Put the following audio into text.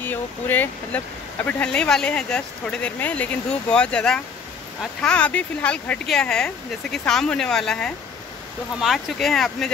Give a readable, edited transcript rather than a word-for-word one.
वो पूरे मतलब अभी ढलने वाले हैं जस्ट थोड़ी देर में, लेकिन धूप बहुत ज़्यादा था, अभी फ़िलहाल घट गया है, जैसे कि शाम होने वाला है। तो हम आ चुके हैं अपने।